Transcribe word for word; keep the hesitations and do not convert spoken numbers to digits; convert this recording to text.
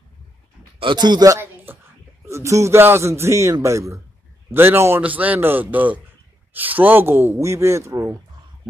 A two thousand ten, baby. They don't understand the, the struggle we've been through.